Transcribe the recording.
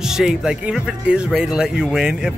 Shape. Like, even if it is ready to let you win, if